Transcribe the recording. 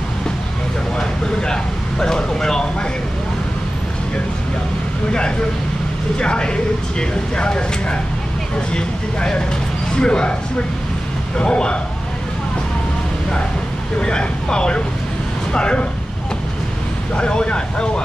这无爱，不讲拜托讲的咯，莫。是啊，我讲这这海，这这海也啥啊？这这海四百万，400两万，这个百五了，700了，还好呀，还好。